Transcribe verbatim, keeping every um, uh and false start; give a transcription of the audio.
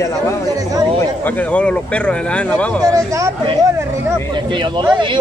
Para que solo los perros se la dan la baba. Es que yo no lo digo.